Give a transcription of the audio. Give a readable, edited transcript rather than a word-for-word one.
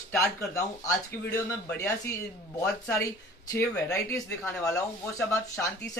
Start करता हूँ। आज की वीडियो में बढ़िया सी बहुत सारी 6 वैरायटीज दिखाने वाला हूँ, वो सब आप शांति से।